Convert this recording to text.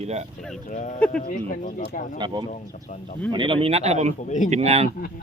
แล้ว สวัสดีครับ ครับผม วันนี้เรามีนัดนะครับผมทีมงาน